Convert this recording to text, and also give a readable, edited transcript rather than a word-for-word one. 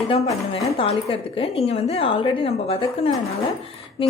தான் பண்ணுவேன் தாளிக்கிறதுக்கு. நீங்கள் வந்து ஆல்ரெடி நம்ம வதக்குனதுனால நீங்கள்.